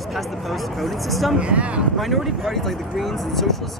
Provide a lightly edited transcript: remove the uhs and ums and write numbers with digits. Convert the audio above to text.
Past the post voting system. Minority parties like the Greens and Socialists.